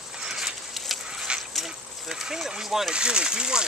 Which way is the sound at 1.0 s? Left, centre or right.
Centre.